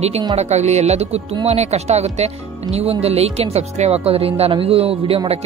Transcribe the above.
Editing ಮಾಡೋಕ್ಕಾಗಲಿ ಎಲ್ಲದಕ್ಕೂ ತುಂಬಾ ಕಷ್ಟ ಆಗುತ್ತೆ. ನೀವೊಂದು like and subscribe ಹಾಕೋದ್ರಿಂದ ನಮಗೂ ವಿಡಿಯೋ ಮಾಡೋಕ್ಕೆ.